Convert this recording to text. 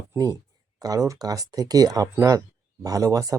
আপনি কারোর কাছ থেকে আপনার ভালোবাসা।